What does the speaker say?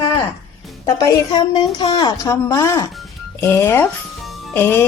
ต่อไปอีกคำหนึ่งค่ะคำว่า F A.